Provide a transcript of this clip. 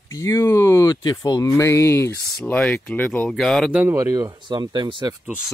Beautiful maze-like little garden where you sometimes have to